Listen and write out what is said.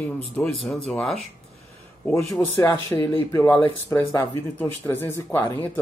Uns 2 anos, eu acho. Hoje você acha ele aí pelo AliExpress da vida em torno de 340,